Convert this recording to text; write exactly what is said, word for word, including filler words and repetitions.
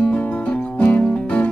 (no speech)